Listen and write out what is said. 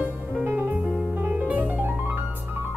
(no speech)